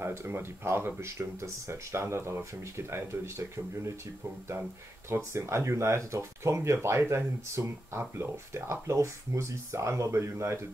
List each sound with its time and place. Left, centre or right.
0.0 s speech: right
5.1 s speech: right